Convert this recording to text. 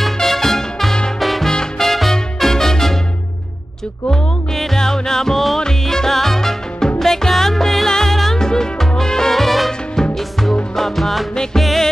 Chucún era una morita, de candela eran sus ojos, y su mamá me quería.